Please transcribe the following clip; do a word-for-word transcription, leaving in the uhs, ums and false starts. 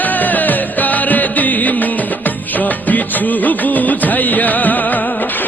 কারে দিমু সবকিছু বুঝাইয়া।